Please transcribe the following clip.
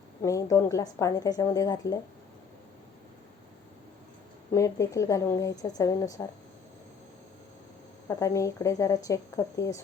मी 2 glass पाणी त्याच्यामध्ये घातलं. मीठ देखील घालून घ्यायचं चवीनुसार. आता मी इकडे जरा चेक करते.